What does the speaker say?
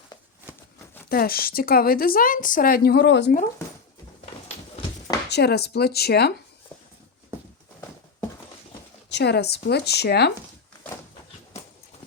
Теж цікавий дизайн середнього розміру. Через плече. Через плече.